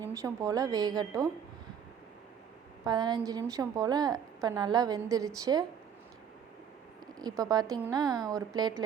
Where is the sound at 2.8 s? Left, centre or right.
Centre.